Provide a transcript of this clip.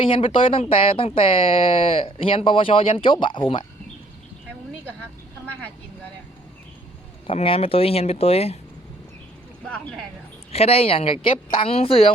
เฮียนไปตวยตั้งแต่เฮียน ปวช. ยันจบอะผมอะ ไอ้มุมนี่ก็ฮักทำมาหากินกันเนี่ย ทำงานไปตวย เฮียนไปตวย บ้าแน่เลย แค่ได้หยังก็เก็บตังค์ซื้อ